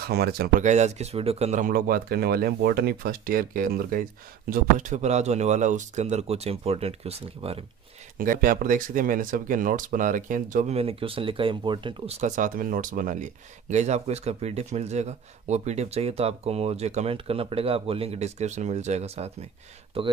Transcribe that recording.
हमारे चैनल पर। गाइस आज की इस वीडियो के अंदर हम लोग बात करने वाले हैं botany first year के अंदर गाइस जो फर्स्ट पेपर आज होने वाला है उसके अंदर कुछ इंपॉर्टेंट क्वेश्चन के बारे में। गाइस यहाँ पर देख सकते हैं मैंने सबके नोट्स बना रखे हैं, जो भी मैंने क्वेश्चन लिखा है इंपॉर्टेंट उसका साथ में नोट्स बना लिए। गाइस आपको इसका PDF मिल जाएगा, वो PDF चाहिए तो आपको मुझे कमेंट करना पड़ेगा, आपको लिंक डिस्क्रिप्शन मिल जाएगा साथ में। तो।